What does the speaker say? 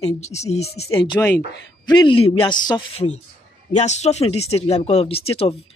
is enjoying. Really, we are suffering. We are suffering in this state we are because of the state of.